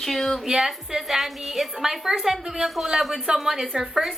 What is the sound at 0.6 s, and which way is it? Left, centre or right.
A woman's voice, centre.